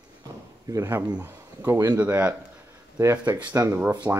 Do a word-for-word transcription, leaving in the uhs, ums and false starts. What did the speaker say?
You can have them go into that. They have to extend the roof line.